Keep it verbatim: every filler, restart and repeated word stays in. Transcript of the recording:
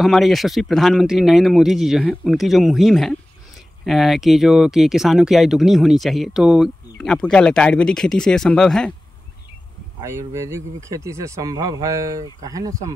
हमारे यशस्वी प्रधानमंत्री नरेंद्र मोदी जी जो हैं, उनकी जो मुहिम है कि जो कि किसानों की आय दुगनी होनी चाहिए, तो आपको क्या लगता है आयुर्वेदिक खेती से ये संभव है? आयुर्वेदिक भी खेती से संभव है, काहे ना संभव।